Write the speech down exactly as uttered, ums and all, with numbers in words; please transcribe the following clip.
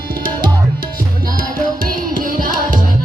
সোনার পিঞ্জিরা।